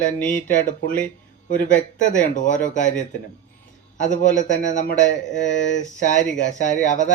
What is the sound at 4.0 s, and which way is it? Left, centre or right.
Speech, left.